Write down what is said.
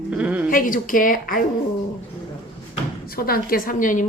핵이 좋게. 아유, 서당계 3년이면.